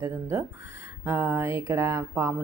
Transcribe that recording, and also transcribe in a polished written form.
ఉందో. ఇక్కడ పాము.